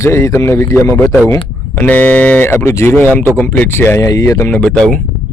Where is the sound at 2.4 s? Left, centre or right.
Left.